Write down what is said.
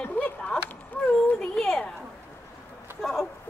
With us through the year. So.